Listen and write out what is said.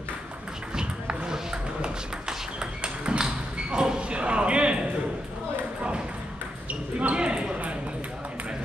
Oh shit! Again! Again!